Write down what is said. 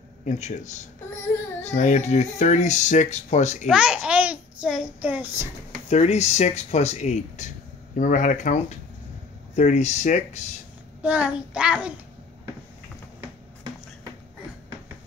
Inches. So now you have to do 36 plus 8. What age is this? 36 plus 8. You remember how to count? 36. That was.